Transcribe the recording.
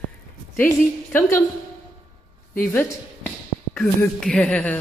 Daisy, come, come. Leave it. Good girl.